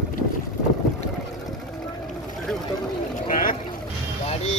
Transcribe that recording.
ಗಾಡಿ.